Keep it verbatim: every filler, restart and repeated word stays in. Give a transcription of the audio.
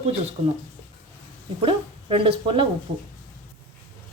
ఉప్పు చూసుకుందాం. ఇప్పుడు రెండు స్పూన్ల ఉప్పు.